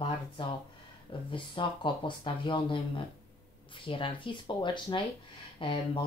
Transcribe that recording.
Bardzo wysoko postawionym w hierarchii społecznej.